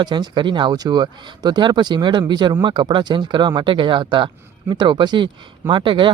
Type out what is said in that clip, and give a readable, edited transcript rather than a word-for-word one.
Change કરીને આવું છું. તો ત્યાર પછી મેડમ બીજા રૂમમાં કપડાં ચેન્જ કરવા માટે ગયા હતા મિત્રો. પછી માટે ગયા.